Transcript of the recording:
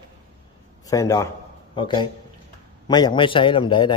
Fan door. Ok, máy giặt máy sấy là mình để đây.